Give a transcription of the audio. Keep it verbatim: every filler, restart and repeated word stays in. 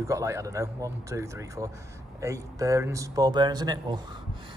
We've got like, I don't know, one, two, three, four, eight bearings, ball bearings in it. Well,